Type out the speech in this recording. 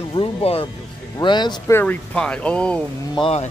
Rhubarb, raspberry pie. Oh my.